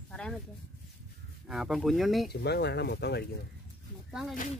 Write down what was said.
പറയാൻ പറ്റില്ല. അപ്പം കുഞ്ഞുണ്ണി ചുമ്മാ വേണം മൊത്തം കഴിക്കുന്നു. മൊത്തം കഴിക്കുന്നു.